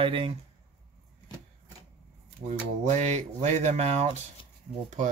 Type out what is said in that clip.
We will lay them out. We'll put